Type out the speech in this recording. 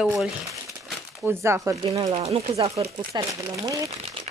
Ori cu zahăr din ăla, nu cu zahăr, cu sare de lămâie.